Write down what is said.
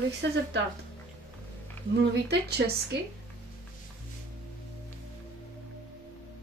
Bych se zeptat, mluvíte česky?